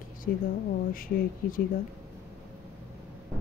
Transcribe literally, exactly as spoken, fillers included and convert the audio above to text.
कीजिएगा और शेयर कीजिएगा।